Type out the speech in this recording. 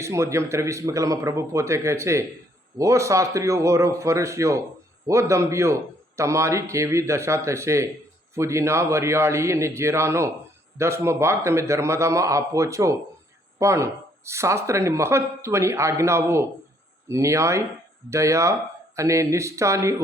20મો અધ્યાય 23મી કલમમાં પ્રભુ પોતે કહે છે, ઓ શાસ્ત્રીઓ, ઓ ફરીસીઓ, ઓ દંભીઓ, તમારી કેવી દશા થશે? ફુદીના, વરિયાળી અને જીરાનો દસમો ભાગ તમે ધર્મદામાં આપો છો, પણ શાસ્ત્રની મહત્વની આજ્ઞાઓ, ન્યાય, દયા અને નિષ્ઠાની.